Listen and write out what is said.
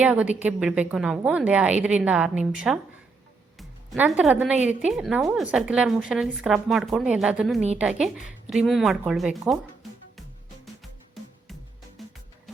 ಆಗೋದಕ್ಕೆ ಬಿಡಬೇಕು ನಾವು ಒಂದು 5ರಿಂದ 6 ನಿಮಿಷ. ನಂತರ ಅದನ್ನು ಈ ರೀತಿ ನಾವು ಸರ್ಕ್ಯುಲರ್ ಮೋಷನಲ್ಲಿ ಸ್ಕ್ರಬ್ ಮಾಡಿಕೊಂಡು ಎಲ್ಲದನ್ನು ನೀಟಾಗಿ ರಿಮೂವ್ ಮಾಡ್ಕೊಳ್ಬೇಕು.